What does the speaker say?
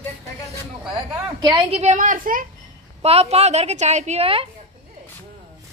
क्या है कि बीमार से पाव पाव धर के चाय पियो है।